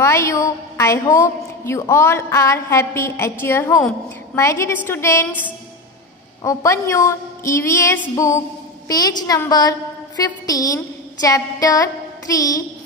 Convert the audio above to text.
Are you? I hope you all are happy at your home. My dear students, open your EVS book, page number 15, chapter 3.